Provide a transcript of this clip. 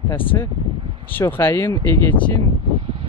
Атасы, шохайым, эгечим,